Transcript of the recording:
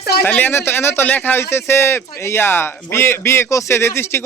তাহলে এনে তো লেখা হয়েছে সে ইয়া বিয়ে করছে, রেজিস্ট্রি।